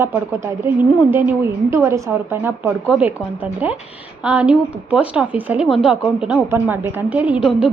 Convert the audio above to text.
ಪಡ್ಕೋತಾ ಇದ್ದರೆ, ಇನ್ನು ಮುಂದೆ ನೀವು 8,500 ರೂಪಾಯಿನ ಪಡ್ಕೋಬೇಕು ಅಂತಂದರೆ ನೀವು ಪೋಸ್ಟ್ ಆಫೀಸಲ್ಲಿ ಒಂದು ಅಕೌಂಟನ್ನು ಓಪನ್ ಮಾಡಬೇಕಂತೇಳಿ ಇದೊಂದು.